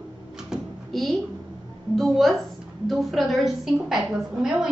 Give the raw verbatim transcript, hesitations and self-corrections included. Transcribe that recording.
E duas do furador de cinco pétalas. O meu